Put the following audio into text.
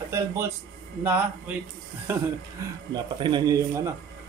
12 volts na, wait. Napatay na niya yung ano.